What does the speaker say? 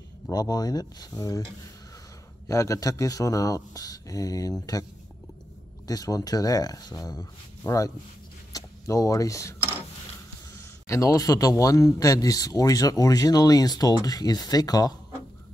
rubber in it. So yeah, I can take this one out and take this one to there. So alright, no worries. And also the one that is originally installed is thicker.